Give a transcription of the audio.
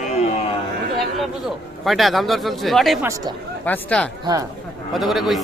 কয়টা দাম দর চলছে? লটে পাঁচটা। পাঁচটা? হ্যাঁ। কত করে?